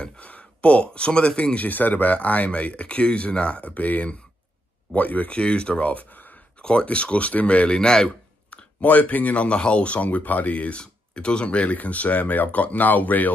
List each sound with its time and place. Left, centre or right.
0.0 s speech: left
5.4 s speech: centre; by 6.4 s left
6.6 s speech: centre
8.8 s speech: left
10.8 s speech: centre; by 13.3 s left